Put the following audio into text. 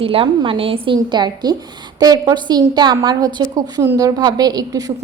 দিলাম, মানে সিঙ্কটা আর কি। তো এরপর সিঙ্কটা আমার হচ্ছে খুব সুন্দরভাবে একটু শুকনো।